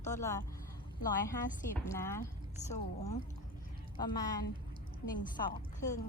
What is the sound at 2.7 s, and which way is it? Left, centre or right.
A woman's voice, centre.